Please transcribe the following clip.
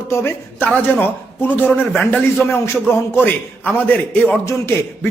হবে, তারা যেন কোনো ধরনের ভ্যান্ডালিজমে অংশগ্রহণ করে আমাদের এই অর্জনকে।